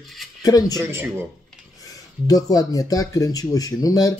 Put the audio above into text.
Kręciło. Kręciło. Dokładnie tak, kręciło się numer.